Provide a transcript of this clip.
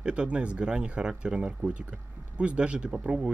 Это одна из граней характера наркотика. Пусть даже ты попробуешь.